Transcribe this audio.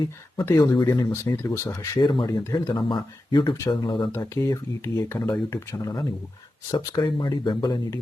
ಮತ್ತು ಈ ಒಂದು ವಿಡಿಯೋ ನಿಮ್ಮ ಸ್ನೇಹಿತರಿಗೂ ಸಹ ಶೇರ್ ಮಾಡಿ ಅಂತ ಹೇಳ್ತಾ, ನಮ್ಮ ಯೂಟ್ಯೂಬ್ ಚಾನಲ್ ಆದಂಥ KFETA Kannada YouTube ಚಾನಲನ್ನು ನೀವು ಸಬ್ಸ್ಕ್ರೈಬ್ ಮಾಡಿ, ಬೆಂಬಲ ನೀಡಿ.